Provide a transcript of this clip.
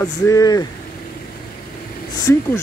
Fazer 5